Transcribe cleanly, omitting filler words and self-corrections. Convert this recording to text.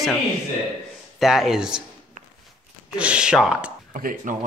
Jesus. That is shot. Okay, no.